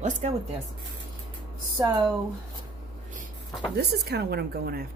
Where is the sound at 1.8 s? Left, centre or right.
Centre.